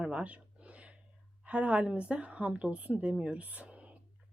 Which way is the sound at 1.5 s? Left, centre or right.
Right.